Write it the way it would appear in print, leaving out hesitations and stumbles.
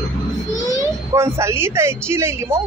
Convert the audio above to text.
Sí. Con salita de chile y limón.